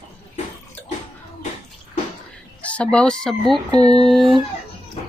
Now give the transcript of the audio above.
Sabaw sa buko.